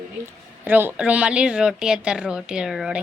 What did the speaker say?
ರುಮಾಲಿ ರೋಟಿ ಅಂತ, ರೋಟಿ ರೋಟಿ.